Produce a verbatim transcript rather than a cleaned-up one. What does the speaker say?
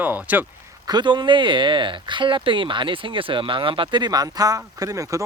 즉 그 동네에 칼라병이 많이 생겨서 망한 밭들이 많다. 그러면 그